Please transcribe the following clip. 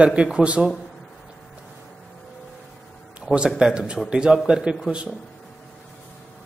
करके खुश हो, हो सकता है तुम छोटी जॉब करके खुश हो।